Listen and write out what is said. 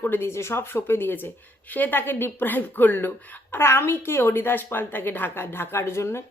করে দিয়েছে, সব সঁপে দিয়েছে, সে তাকে ডিপ্রাইভ করলো। আর আমি কে হরিদাস পাল তাকে ঢাকার জন্য?